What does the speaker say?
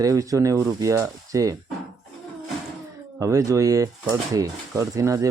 2390 રૂપિયા છે. હવે જોઈએ કળથી. કળથીના જે